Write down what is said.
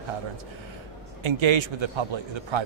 Patterns, engage with the public, the private.